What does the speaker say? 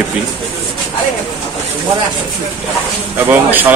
এবং সারা।